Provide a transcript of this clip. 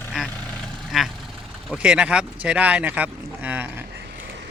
อ่ะ โอเคนะครับ ใช้ได้นะครับ